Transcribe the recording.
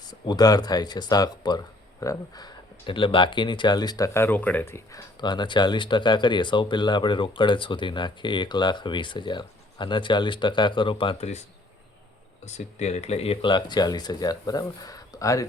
ઉધાર થાય છે શાક પર, બરાબર? એટલે બાકીની 40% રોકડેથી. તો આના 40% કરીએ. સૌ પહેલાં આપણે રોકડ જ શોધી નાખીએ, 1,20,000. આના 40% કરો, 35 70, એટલે 1,40,000, બરાબર? તો આ રીતે.